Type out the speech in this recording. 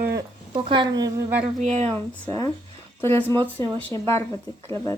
Pokarmy wybarwiające, które wzmocnią właśnie barwę tych krewetek.